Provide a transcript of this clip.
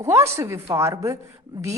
Гуашеві фарби.